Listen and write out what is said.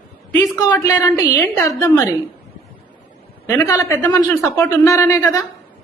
తీసుకోవట్లేరంటే ఏంటి అర్థం మరి? వెనకాల పెద్ద మనుషులు సపోర్ట్ ఉన్నారనే కదా.